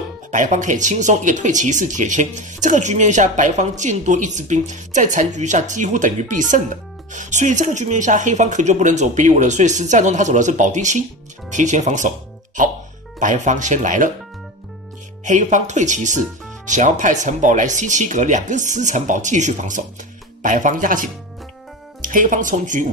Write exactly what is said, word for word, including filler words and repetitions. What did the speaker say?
白方可以轻松一个退骑士解签。这个局面下，白方进多一支兵，在残局下几乎等于必胜了。所以这个局面下，黑方可就不能走 B 五了。所以实战中他走的是保 D 七，提前防守。好，白方先来了，黑方退骑士，想要派城堡来 C 七格两根死城堡继续防守。白方压紧，黑方从局五。